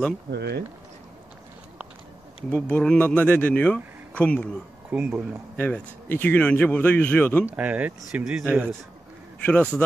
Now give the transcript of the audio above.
Evet. Bu burunun adına ne deniyor? Kumburnu. Kumburnu. Evet. 2 gün önce burada yüzüyordun. Evet. Şimdi izliyoruz. Evet. Şurası da